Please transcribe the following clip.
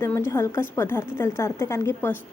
म्हणजे हलकाच पदार्थ त्याला चारते, कारण की.